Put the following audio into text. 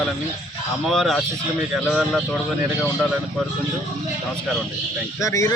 అమ్మవారి ఆశీస్సులు మీకు ఎల్లవెల్లా తోడుగా నీడగా ఉండాలని కోరుకుంటూ నమస్కారం అండి. Thank you.